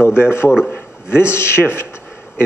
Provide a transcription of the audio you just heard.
So therefore, this shift.